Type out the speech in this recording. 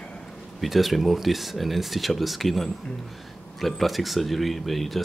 We just remove this and then stitch up the skin on, like plastic surgery, where you just